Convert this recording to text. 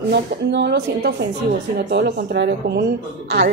No lo siento ofensivo, sino todo lo contrario, como un